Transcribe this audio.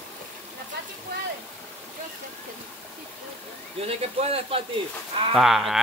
La Pati puede. Yo sé que sí puede. Yo sé que puedes, Pati. Ah.